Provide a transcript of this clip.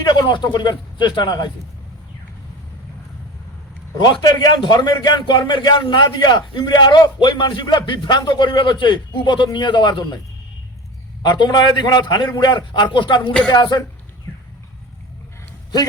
নষ্ট করিবার চেষ্টা লাগাইছে। রক্তের জ্ঞান, ধর্মের জ্ঞান, কর্মের জ্ঞান না দিয়া ইমরে আরো ওই মানুষগুলা বিভ্রান্ত করিবার হচ্ছে কুপথত নিয়ে যাওয়ার জন্য। আর তোমরা এদিকে ধানের মুড়ার আর কোস্টার মুড়েতে আছেন, ঠিক।